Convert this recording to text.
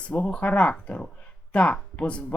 Свого характеру та позбавити.